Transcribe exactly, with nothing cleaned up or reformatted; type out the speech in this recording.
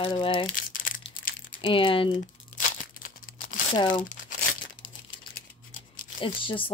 By the way. And so it's just